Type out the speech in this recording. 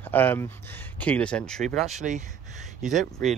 Keyless entry, but actually you don't really.